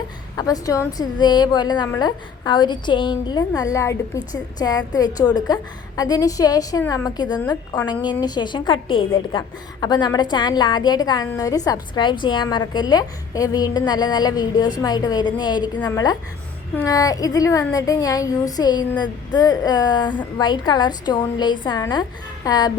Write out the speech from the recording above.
അപ്പോൾ സ്റ്റോൺസ് ഇതേപോലെ നമ്മൾ ആ ഒരു ചെയിനിൽ നല്ല അടുപ്പിച്ച് ചേർത്ത് വെച്ച് കൊടുക്കുക. അതിന് ശേഷം നമുക്കിതൊന്ന് ഉണങ്ങിയതിന് ശേഷം കട്ട് ചെയ്തെടുക്കാം. അപ്പോൾ നമ്മുടെ ചാനൽ ആദ്യമായിട്ട് കാണുന്നവർ സബ്സ്ക്രൈബ് ചെയ്യാൻ മറക്കല്ല്. വീണ്ടും നല്ല നല്ല വീഡിയോസുമായിട്ട് വരുന്നതായിരിക്കും നമ്മൾ. ഇതിൽ വന്നിട്ട് ഞാൻ യൂസ് ചെയ്യുന്നത് white colour stone lace ആണ്.